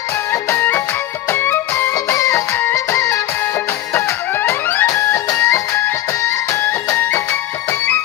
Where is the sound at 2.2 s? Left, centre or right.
Left.